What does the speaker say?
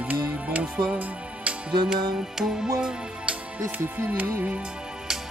Dis bonsoir, je donne un pourboire et c'est fini.